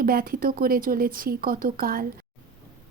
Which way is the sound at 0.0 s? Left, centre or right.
Right.